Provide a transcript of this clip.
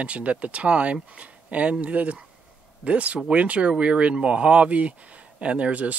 Mentioned at the time. And this winter we were in Mojave, and there's a